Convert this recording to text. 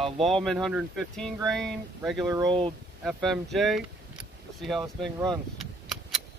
Lallman 115 grain, regular old FMJ. Let's see how this thing runs.